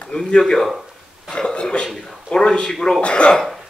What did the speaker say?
눈여겨 본 것입니다. 그런 식으로 우리가.